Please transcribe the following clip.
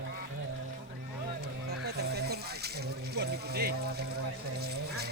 ไปตั้งแต่คนบวชอยู่พุ่นเด้